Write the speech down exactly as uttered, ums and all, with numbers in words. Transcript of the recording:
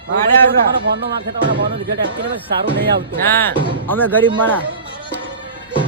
તમારા ફોનનો વાંક છે, તમારા ફોનનું રિઝલ્ટ એકચ્યુઅલી સારું નહીં આવતું. ના. અમે ગરીબ માણા.